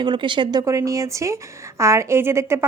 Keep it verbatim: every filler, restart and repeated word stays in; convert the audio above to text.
এগুলোকে সেদ্ধ করে নিয়েছি। আর এই যে দেখতে।